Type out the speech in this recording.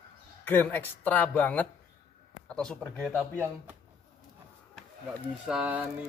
Grand Extra banget atau Super G, tapi yang nggak bisa nih.